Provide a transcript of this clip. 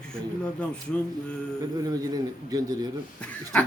Yakışıklı adamsın. Ben ölüme geleni gönderiyorum. İşte.